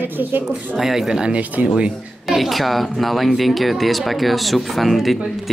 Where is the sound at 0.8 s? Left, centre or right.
Centre.